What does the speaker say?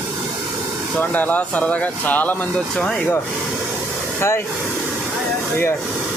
చూడండి అలా సరదాగా చాలా మంది వచ్చాము. ఇగో హాయ్, ఇగో.